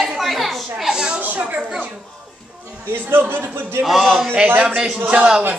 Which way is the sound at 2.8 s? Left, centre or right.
Right.